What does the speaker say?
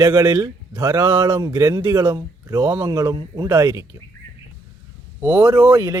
ഇലകളിൽ ധാരാളം ഗ്രന്ഥികളും രോമങ്ങളും ഉണ്ടായിരിക്കും. ഓരോ ഇല.